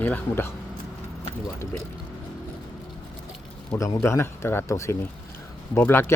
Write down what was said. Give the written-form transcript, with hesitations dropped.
Inilah mudoh. Ni buat tubik. Mudoh-mudoh nah kito gatung sini. Bo belake.